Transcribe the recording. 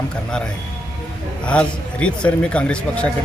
करणार आहे. आज रीतसर मी काँग्रेस पक्षाकडे.